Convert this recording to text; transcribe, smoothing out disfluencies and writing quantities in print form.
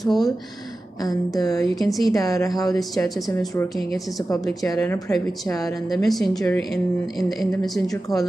Whole. And you can see that how this chat system is working. It is a public chat and a private chat, and the messenger in the messenger column.